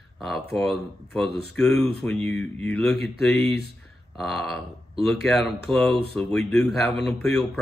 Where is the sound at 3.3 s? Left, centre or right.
Left.